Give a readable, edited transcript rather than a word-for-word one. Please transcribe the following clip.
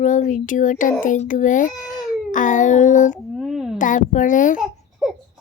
ভিডিওটা দেখবে আর তারপরে।